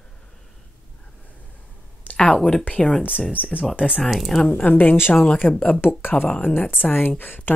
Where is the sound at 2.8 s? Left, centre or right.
Centre.